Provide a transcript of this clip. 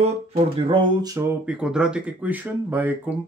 For the roots of a quadratic equation by